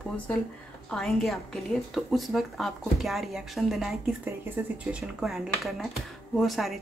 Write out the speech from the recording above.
Proposal आएंगे आपके लिए, तो उस वक्त आपको क्या रिएक्शन देना है, किस तरीके से सिचुएशन को हैंडल करना है, वो सारी।